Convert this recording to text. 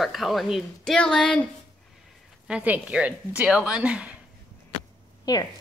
Start calling you Dylan. I think you're a Dylan. Here.